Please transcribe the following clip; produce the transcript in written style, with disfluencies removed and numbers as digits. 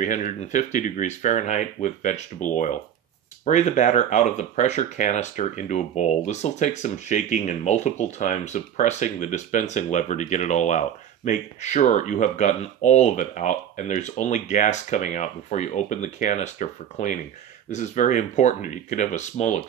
350 degrees Fahrenheit with vegetable oil. Spray the batter out of the pressure canister into a bowl. This will take some shaking and multiple times of pressing the dispensing lever to get it all out. Make sure you have gotten all of it out and there's only gas coming out before you open the canister for cleaning. This is very important. You could have a small